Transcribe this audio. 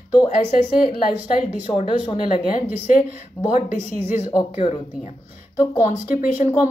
तो ऐसे ऐसे लाइफस्टाइल डिसऑर्डर्स होने लगे हैं जिससे बहुत डिसीजेज ऑक्योर होती हैं। तो कॉन्स्टिपेशन को हम